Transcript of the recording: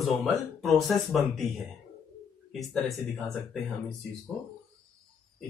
Process बनती है। इस तरह से दिखा सकते हैं हम इस चीज को।